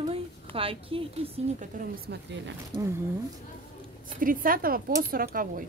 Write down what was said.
Хаки и синий, который мы смотрели. Угу. С 30 по 40.